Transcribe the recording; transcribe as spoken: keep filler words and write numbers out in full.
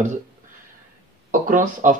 Occurrence of.